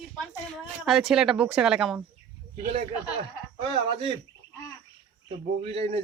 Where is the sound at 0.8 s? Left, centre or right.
Centre.